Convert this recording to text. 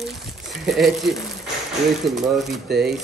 7, 8, 9, 10.